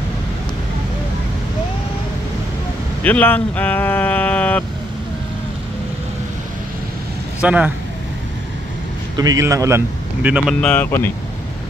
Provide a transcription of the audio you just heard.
Yun lang, at sana tumigil ng ulan. Hindi naman na kwan eh.